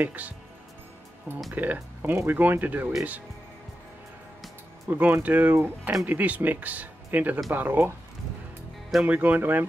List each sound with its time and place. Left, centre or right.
0.0 s speech: right
1.5 s speech: right
4.8 s speech: right
6.0 s speech: right
9.0 s speech: right